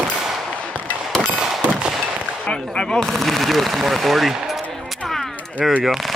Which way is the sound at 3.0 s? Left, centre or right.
Centre.